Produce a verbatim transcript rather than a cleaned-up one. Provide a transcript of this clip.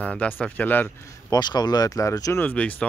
Dastavkalar boshqa viloyatlar uchun O'zbekiston.